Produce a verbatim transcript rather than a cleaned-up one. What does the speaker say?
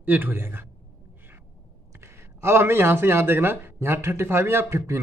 Eight हो जाएगा। अब हमें यहाँ से यहाँ देखना, यहाँ थर्टी फाइव यहाँ फिफ्टीन।